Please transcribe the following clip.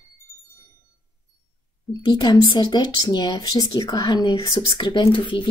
Witam serdecznie wszystkich kochanych subskrybentów i